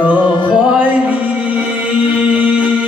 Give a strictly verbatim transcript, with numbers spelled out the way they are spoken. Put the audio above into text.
怀里。